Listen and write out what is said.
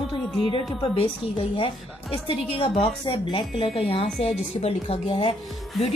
तो ये ग्लिटर के ऊपर बेस की गई है। इस तरीके का बॉक्स है, ब्लैक कलर का यहाँ से है, जिसके ऊपर लिखा गया है ब्यूटी।